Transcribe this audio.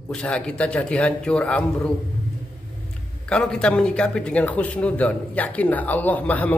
Usaha kita jadi hancur, ambruk. Kalau kita menyikapi dengan khusnudon, yakinlah Allah Maha.